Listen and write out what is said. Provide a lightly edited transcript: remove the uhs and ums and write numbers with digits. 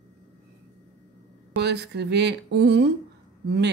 Vou escrever 1.